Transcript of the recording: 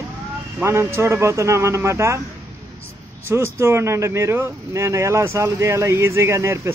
మనం చూడబోతున్నాం అన్నమాట. చూస్తూ ఉండండి మీరు, నేను ఎలా సాల్వ్ చేయాలో ఈజీగా నేర్పిస్తాను.